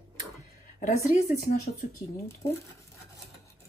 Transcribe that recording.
Разрезать нашу цукининку.